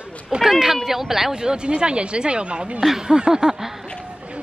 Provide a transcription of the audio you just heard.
我更看不见。我本来我觉得我今天像眼神像有毛病。